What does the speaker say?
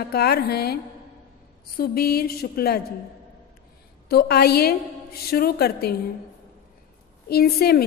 रचनाकार हैं सुबीर शुक्ला जी। तो आइए शुरू करते हैं इनसे।